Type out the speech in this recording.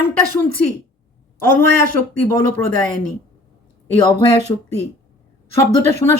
গানটা শুনছি, অভয়া শক্তি বল প্রদায়িনী। এই অভয়া শক্তি শব্দটা শোনার।